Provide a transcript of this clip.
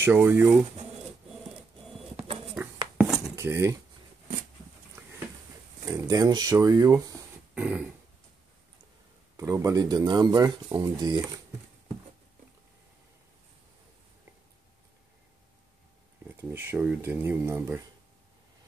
Show you, okay, and then show you probably the number on the, let me show you the new number.